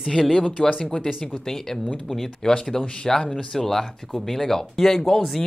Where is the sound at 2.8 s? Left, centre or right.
Left.